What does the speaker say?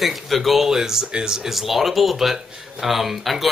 Think the goal is laudable, but I'm going.